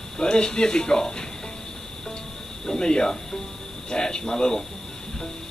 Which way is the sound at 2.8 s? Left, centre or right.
Left.